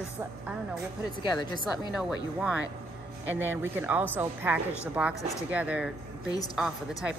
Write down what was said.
I don't know, we'll put it together. Just let me know what you want, and then we can also package the boxes together based off of the type.